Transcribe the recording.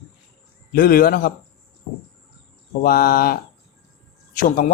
เหลือๆ เนาะครับ เพราะว่าช่วงกลาง